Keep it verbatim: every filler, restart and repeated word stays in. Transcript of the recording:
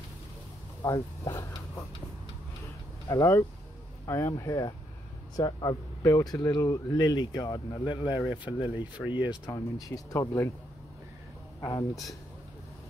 I hello, I am here. So I've built a little lily garden, a little area for Lily for a year's time when she's toddling, and.